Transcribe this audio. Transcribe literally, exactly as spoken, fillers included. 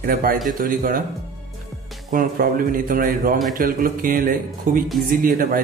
এটা বাড়িতে তৈরি করা, কোনো প্রবলেমই নেই। তোমরা এই র ম্যাটেরিয়ালগুলো কিনে নিলে খুবই ইজিলি এটা বাড়িতে।